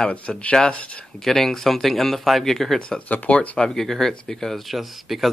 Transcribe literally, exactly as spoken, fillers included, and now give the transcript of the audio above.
I would suggest getting something in the five gigahertz that supports five gigahertz, because just because